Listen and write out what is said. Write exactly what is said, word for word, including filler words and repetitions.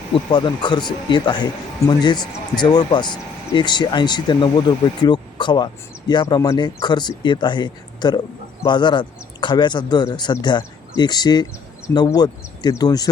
उत्पादन खर्च येत आहे. म्हणजेच जवळपास एकशे ऐंशी ते नव्वद रुपये किलो खवा याप्रमाणे खर्च येत आहे. तर बाजारात खव्याचा दर सध्या एकशे नव्वद ते दोनशे.